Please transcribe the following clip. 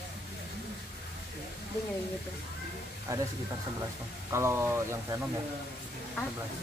Dia ngirim gitu. Ada sekitar 11 Bang. Kalau yang Venom ya. Ah? 11.